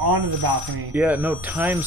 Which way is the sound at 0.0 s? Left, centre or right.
Right.